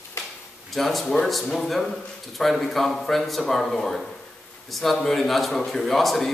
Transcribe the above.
John's words moved them to try to become friends of our Lord. It's not merely natural curiosity,